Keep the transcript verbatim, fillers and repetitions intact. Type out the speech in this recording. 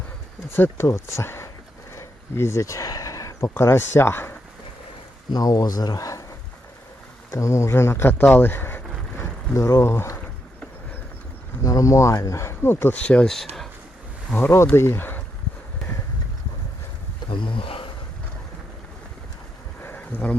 Це тут це. Їздять по карася на озеро. Тому вже накатали дорогу нормально. Ну, тут ще ось городи є. Тому нормально.